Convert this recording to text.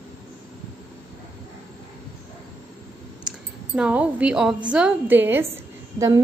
Now we observe this, the